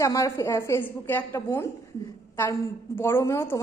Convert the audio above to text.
আমার ফেসবুকে একটা বোন, তার বড় মেয়েও তোমার।